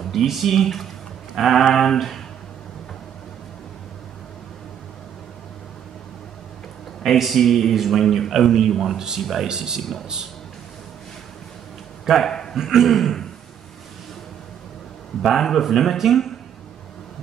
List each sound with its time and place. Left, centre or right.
0.1 s a man's voice: centre
7.1 s a man's voice: centre
8.9 s speech: centre
9.2 s a man's voice: centre
9.5 s speech: centre
9.8 s a man's voice: centre
12.3 s a sound: centre
12.5 s a man's voice: centre
15.2 s a man's voice: centre